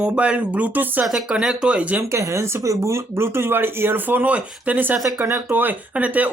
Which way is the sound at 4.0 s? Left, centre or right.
Right.